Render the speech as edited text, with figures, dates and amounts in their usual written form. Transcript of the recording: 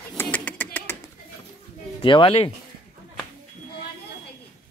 ये वाली।